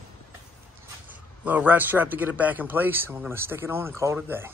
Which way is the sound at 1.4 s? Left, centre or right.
Centre.